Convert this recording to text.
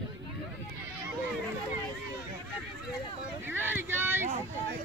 Be ready, guys.